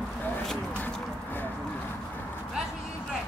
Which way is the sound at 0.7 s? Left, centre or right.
Left.